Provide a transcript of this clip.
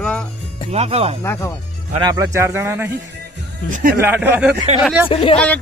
ના ખવાય. ના ખવાય. અને આપણા ચાર જણા નહીં લાડવા તો. આ એક.